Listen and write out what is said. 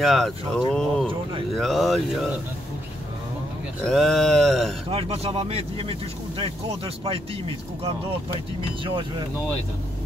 Ja, oh, ja, ja. E. Tash Baca Mahmet jemi tu shku drejt kodrës pajtimit, ku ka ndodhur pajtimi i gjaqve. 90-ën.